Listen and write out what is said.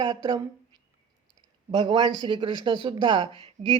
भगवान श्रीकृष्ण सुद्धा.